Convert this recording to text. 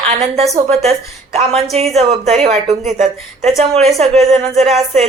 आनंदासोबतच कामांचीही जबाबदारी वाटून घेतात. त्याच्यामुळे सगळेजण जर असेल.